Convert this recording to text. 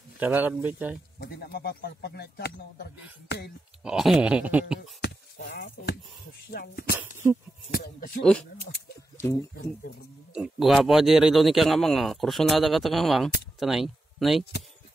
Tara kan becay. Mati na mapapagpag na chat no target isang. Oo. Pato, sosyal. Uy. Guwapo di relo ni kaya nga mga kursunada ka ta mang tanay. Nay.